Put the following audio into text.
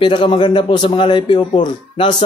Pinakamaganda po sa mga LiFePO4. Nasa